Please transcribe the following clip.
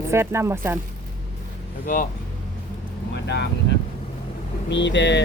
แฟตนำมาสัน แล้วก็ มาดามนะฮะ มีแต่